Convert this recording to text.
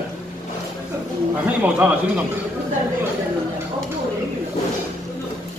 아, 형님하고 잘 아시는가 봅니다.